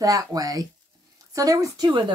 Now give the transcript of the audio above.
that way. So there was two of